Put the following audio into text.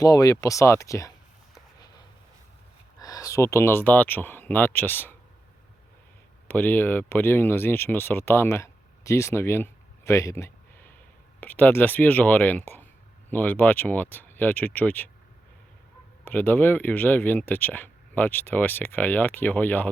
Промислової посадки суто на здачу, Натчез, порівняно з іншими сортами, дійсно він вигідний. Проте для свіжого ринку, ну ось бачимо, от я чуть-чуть придавив, і вже він тече. Бачите, ось як його ягода.